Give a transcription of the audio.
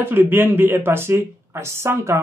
Le BNB est passé à 140.